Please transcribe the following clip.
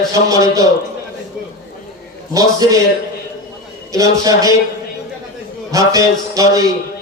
সম্মানিত মসজিদের ইমাম সাহেব হাফেজ কারি।